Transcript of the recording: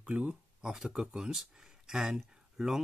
Glue of the cocoons and long.